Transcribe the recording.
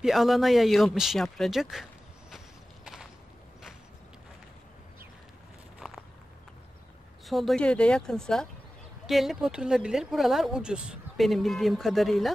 Bir alana yayılmış Yapracık. Solda yere de yakınsa gelinip oturulabilir. Buralar ucuz benim bildiğim kadarıyla.